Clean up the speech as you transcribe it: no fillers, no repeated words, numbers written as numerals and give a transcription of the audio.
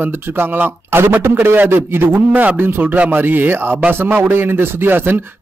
வந்துட்டு இருக்காங்களாம். அது மட்டும் கிடையாது, இது உண்மை அப்படின்னு சொல்ற மாதிரியே ஆபாசமா உடை அணிந்த ஸ்ருதிஹாசன்.